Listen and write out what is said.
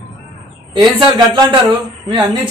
ఏం సార్ గట్లా అంటారు? మేము అన్ని.